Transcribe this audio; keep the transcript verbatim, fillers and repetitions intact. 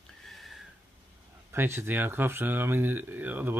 Painted the aircraft. I mean, otherwise.